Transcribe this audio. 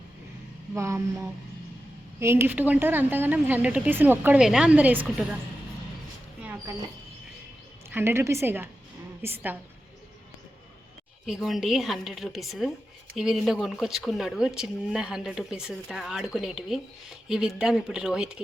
వామ్మో, ఏం గిఫ్ట్ కొంటారు అంతగానం? 100 రూపీస్ నువ్వు ఒక్కడివేనా, అందరు వేసుకుంటారా? నేను ఒక్కనే. 100 రూపీసేగా ఇస్తా. ఇగోండి 100 రూపీస్. ఇవి నిన్న కొనుక్కొచ్చుకున్నాడు, చిన్న 100 రూపీస్ ఆడుకునేటివి. ఇవి ఇద్దాం ఇప్పుడు రోహిత్కి.